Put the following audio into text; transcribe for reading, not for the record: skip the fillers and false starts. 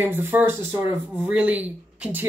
James I is sort of really continuing.